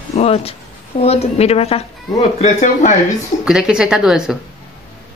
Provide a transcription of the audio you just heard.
O outro. O outro. Vira pra cá. O outro cresceu mais, viu? Cuida que esse aí tá doente.